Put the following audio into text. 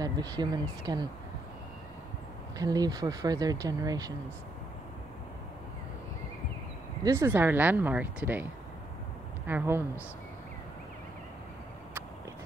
That we humans can live for further generations. This is our landmark today, our homes. It's